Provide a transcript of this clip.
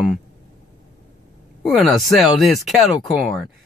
We're gonna sell this kettle corn.